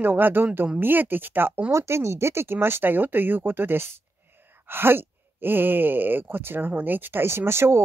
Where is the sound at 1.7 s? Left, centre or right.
Right.